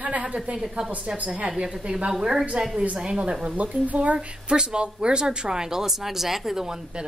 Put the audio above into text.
Kind of have to think a couple steps ahead. We have to think about where exactly is the angle that we're looking for. First of all, where's our triangle? It's not exactly the one that